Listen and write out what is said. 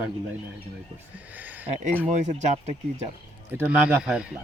গুলাই না এখানে করছি। এই মরিচের জাতটা কি জাত? এটা নাগা ফায়ার প্লাস।